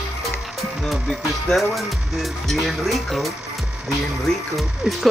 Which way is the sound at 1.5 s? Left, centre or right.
Centre.